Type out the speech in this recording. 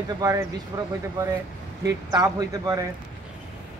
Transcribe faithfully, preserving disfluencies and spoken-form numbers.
হইতে পারে, বিস্ফোরক হইতে পারে, হিট তাপ হইতে পারে।